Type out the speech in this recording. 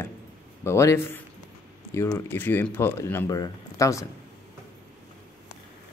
But what if you input the number 1000?